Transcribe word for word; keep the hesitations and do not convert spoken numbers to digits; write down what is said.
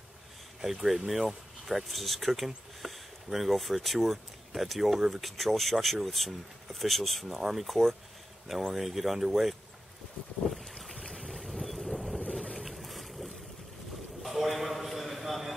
Had a great meal. Breakfast is cooking. We're gonna go for a tour at the Old River Control Structure with some officials from the Army Corps. Then we're gonna get underway. forty-one percent of the continent.